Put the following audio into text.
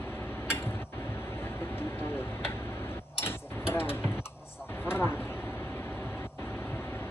Un poquito de azafrán, azafrán.